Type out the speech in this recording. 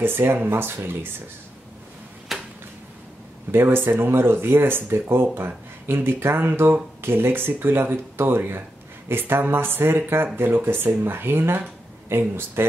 Que sean más felices. Veo ese número 10 de copa indicando que el éxito y la victoria está más cerca de lo que se imagina en ustedes.